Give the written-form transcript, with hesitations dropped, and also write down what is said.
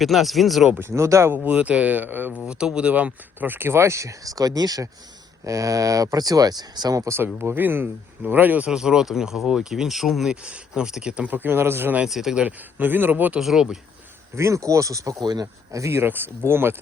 15 він зробить. Ну да, ви будете, то буде вам трошки важче, складніше працювати само по собі, бо він, ну, радіус розвороту в нього великий, він шумний, знову ж таки, там, поки він розженеться і так далі. Ну він роботу зробить. Він косу спокійно, Віракс, Бомет.